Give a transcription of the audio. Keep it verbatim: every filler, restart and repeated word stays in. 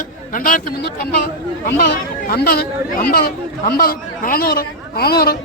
രണ്ടായിരത്തി മുന്നൂറ്റി അമ്പത്, അമ്പത്, അമ്പത്, അമ്പത്, അമ്പത്, നാനൂറ്, നാനൂറ്.